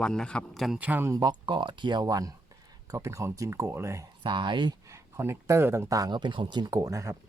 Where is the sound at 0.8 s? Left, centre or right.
Right.